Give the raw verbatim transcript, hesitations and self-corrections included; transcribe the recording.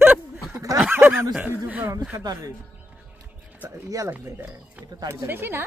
মানুষ তুই চুপ কর, মানুষ খাতে পারবে। ইয়া লাগবে এটা। এটা তাড়ি। বেশি না।